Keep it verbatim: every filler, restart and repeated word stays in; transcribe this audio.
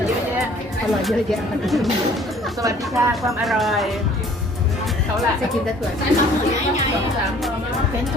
เยอะแยะ อร่อยเยอะแยะ สวัสดีค่ะความอร่อย เขาละ จะกินแต่ถั่ว สองสามพอมั้ง เป็น